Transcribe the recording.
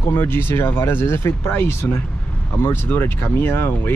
Como eu disse já várias vezes, é feito pra isso, né? Amortecedora de caminhão,